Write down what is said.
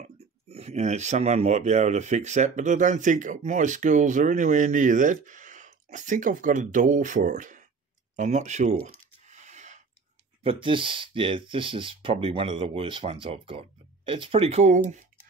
You know, someone might be able to fix that, but I don't think my skills are anywhere near that. I think I've got a door for it. I'm not sure. But this, yeah, this is probably one of the worst ones I've got. It's pretty cool.